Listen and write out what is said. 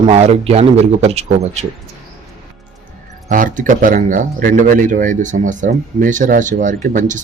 తమ ఆరోగ్యాన్ని మెరుగుపరుచుకోవచ్చు. ఆర్థిక పరంగా 2025 సంవత్సరం మేషరాశి వారికి మంచి.